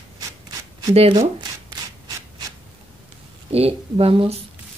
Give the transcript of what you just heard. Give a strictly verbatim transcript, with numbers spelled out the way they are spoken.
dedo y vamos.